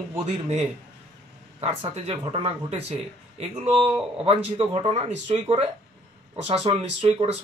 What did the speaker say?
বধির মেয়ে, তার সাথে যে ঘটনা ঘটেছে, এগুলো অবাঞ্ছিত ঘটনা। নিশ্চয়ই করে প্রশাসন নিশ্চয়ই করে।